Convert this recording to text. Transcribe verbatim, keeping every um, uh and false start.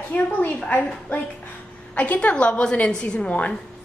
I can't believe I'm like, I get that love wasn't in season one.